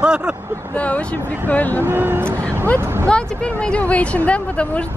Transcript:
Да, очень прикольно. Вот, ну а теперь мы идем в H&M, потому что